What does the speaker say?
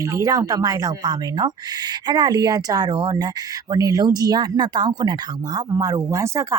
4000တမိုက်လောက်ပါမယ်နော်အဲ့ဒါလေးကကြတော့ဟိုနေလုံချည်က27,000ပါ။မမတို့1 set က။